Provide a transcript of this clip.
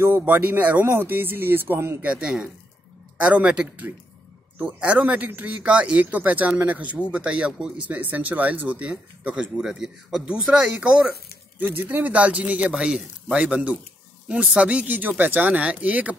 जो बॉडी में एरोमा होती है, इसीलिए इसको हम कहते हैं एरोमेटिक ट्री। तो एरोमेटिक ट्री का एक तो पहचान मैंने खुशबू बताई आपको, इसमें एसेंशियल ऑयल्स होते हैं तो खुशबू रहती है। और दूसरा एक और, जो जितने भी दालचीनी के भाई हैं, भाई बंधु, उन सभी की जो पहचान है, एक।